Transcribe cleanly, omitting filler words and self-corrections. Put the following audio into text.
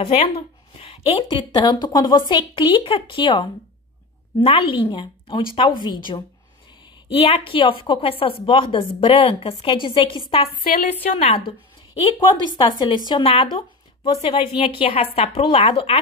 Tá vendo? Entretanto, quando você clica aqui, ó, na linha onde tá o vídeo, e aqui, ó, ficou com essas bordas brancas, quer dizer que está selecionado. E quando está selecionado, você vai vir aqui arrastar pro lado.